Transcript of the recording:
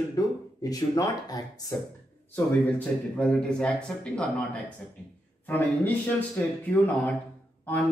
Do? It should not accept. So we will check it whether it is accepting or not accepting. From an initial state Q naught on.